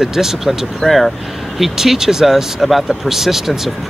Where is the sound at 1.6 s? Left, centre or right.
Centre.